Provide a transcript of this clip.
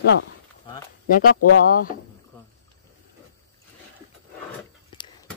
Lọ. Hả? Nhà có quả.